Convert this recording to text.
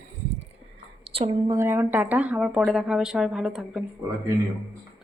চলুন বন্ধুরা, এখন টাটা, আবার পরে দেখা হবে। সবাই ভালো থাকবেন। কলা খেয়ে নিও।